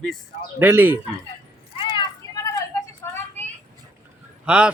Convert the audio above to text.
Daily? হ্যাঁ।